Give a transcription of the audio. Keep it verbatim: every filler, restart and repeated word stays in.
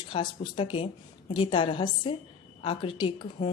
खास पुस्तकें गीता रहस्य, आर्कटिक।